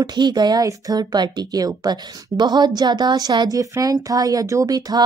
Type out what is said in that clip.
ही गया इस third party के ऊपर। बहुत ज़्यादा शायद ये फ्रेंड था या जो भी था।